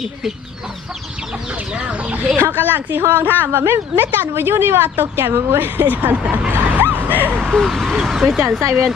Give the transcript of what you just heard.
ເຮົາກຳລັงຊິຮ້ອງถามว่าแม่จันบ่อยู่นี่ว่าตกใจมาเว้ยแม่จัน แม่จันใส่แว่น